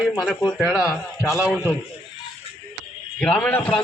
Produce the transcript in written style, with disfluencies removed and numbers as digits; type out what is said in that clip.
మనకు తేడా చాలా ఉంటుంది. గ్రామీణ ప్రాంత.